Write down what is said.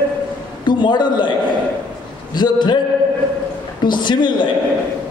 To modern life. This is a threat to civil life.